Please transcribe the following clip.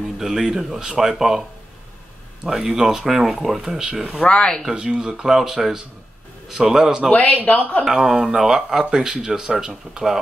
Delete it or swipe off. Like, you gonna screen record that shit. Right. Because you was a clout chaser. So let us know. Wait, don't come. I don't know. I think she just searching for clout.